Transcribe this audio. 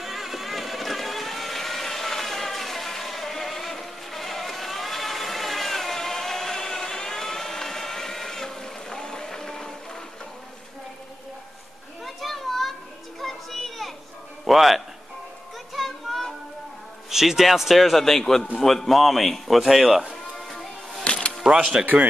Go tell Mom to come see this. What? Go tell Mom. She's downstairs, I think, with Mommy, with Hala. Rashna, come here.